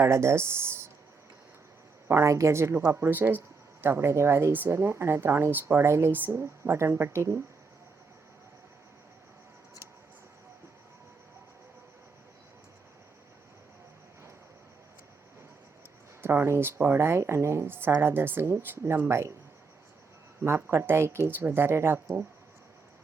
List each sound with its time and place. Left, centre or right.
0.0 s speech: right
2.0 s speech: right
16.2 s speech: right
20.7 s speech: right